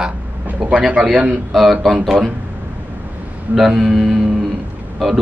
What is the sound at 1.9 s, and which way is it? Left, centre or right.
Speech, centre.